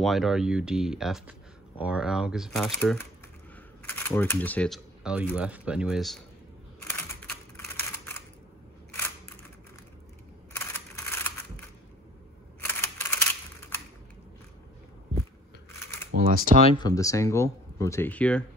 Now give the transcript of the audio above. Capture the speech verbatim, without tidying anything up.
Wide R U D F R alg is faster, or you can just say it's L U F, but anyways. One last time from this angle, rotate here.